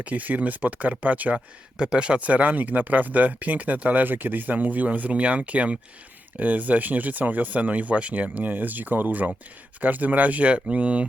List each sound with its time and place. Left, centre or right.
0.0 s speech: right
1.8 s speech: centre